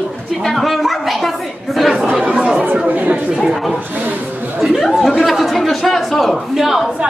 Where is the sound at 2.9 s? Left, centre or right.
Right.